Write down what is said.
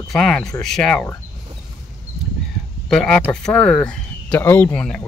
Fine for a shower. But I prefer the old one that